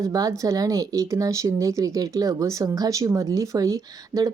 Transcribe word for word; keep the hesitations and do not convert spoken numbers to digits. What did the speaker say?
बाद झाल्याने Eknath Shinde cricket club संघाची मधली फळी. दड.